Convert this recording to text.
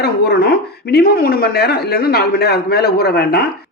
ஊறணும். மினிமம் 3 மணி நேரம், இல்லைன்னா 4 மணி நேரம், அதுக்கு மேலே ஊற வேண்டாம்.